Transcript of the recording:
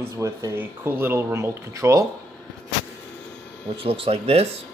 With a cool little remote control, which looks like this.